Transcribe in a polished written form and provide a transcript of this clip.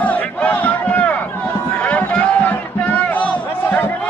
Il faut savoir que le pass sanitaire.